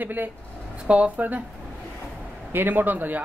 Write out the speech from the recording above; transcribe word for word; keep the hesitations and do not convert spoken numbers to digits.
पहले इसको ऑफ कर दें, ये रिमोट ऑन कर दिया।